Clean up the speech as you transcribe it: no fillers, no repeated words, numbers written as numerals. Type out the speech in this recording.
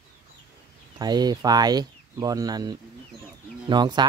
ไถฝายบ่อนอันหนองสระ